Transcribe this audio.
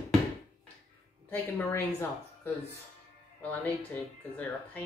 I'm taking my rings off because, well, I need to because they're a pain.